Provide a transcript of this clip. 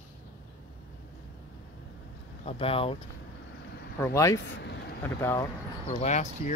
About her life and about her last year.